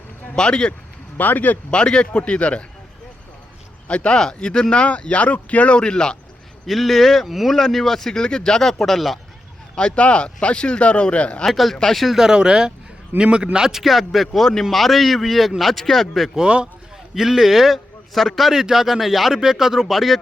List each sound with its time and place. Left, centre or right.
0.3 s speech: left
1.1 s speech: left
1.7 s speech: left
3.8 s speech: left
4.2 s speech: centre
6.7 s speech: centre
9.7 s speech: left
11.5 s speech: centre
12.1 s a man's voice: centre
13.8 s speech: centre
17.2 s a man's voice: centre
18.6 s a man's voice: centre